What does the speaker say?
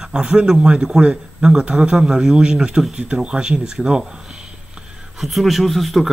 A friend of mine ってこれなんかただ単なる友人の一人って言ったらおかしいんですけど、普通の小説とか。